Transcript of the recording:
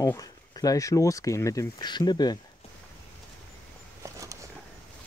Auch gleich losgehen mit dem Schnibbeln.